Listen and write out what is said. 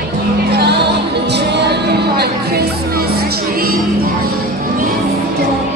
Come and trim my Christmas tree.